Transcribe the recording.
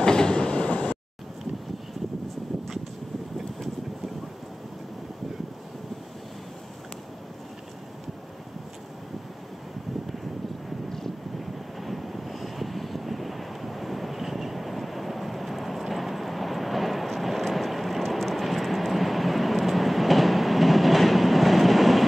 (no speech)